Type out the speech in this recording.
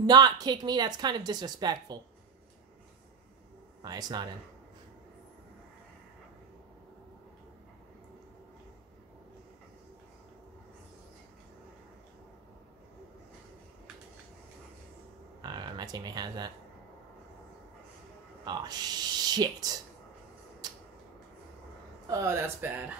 Not kick me? That's kind of disrespectful. Alright, it's not in. Alright, my teammate has that. Oh, shit. Oh, that's bad.